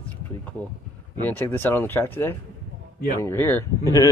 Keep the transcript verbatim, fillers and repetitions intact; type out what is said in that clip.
It's pretty cool. You gonna take this out on the track today? Yeah. I mean, you're here.